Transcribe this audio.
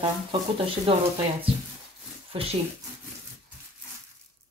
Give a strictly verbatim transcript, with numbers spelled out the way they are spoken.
Făcută și doar o tăiați. Fâșii.